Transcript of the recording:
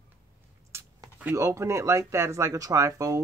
You open it like that. It's like a trifold.